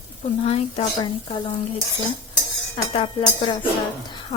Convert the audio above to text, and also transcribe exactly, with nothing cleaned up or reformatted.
पुन्हा एकदा आपण कालवून घ्यायचं. आता आपला प्रसाद हा.